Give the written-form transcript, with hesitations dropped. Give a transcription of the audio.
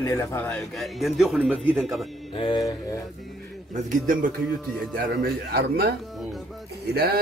Lafa gandi kun masgiidan qaban. Masgiidan bakka iyyuutti ijaaramee arma ilaa.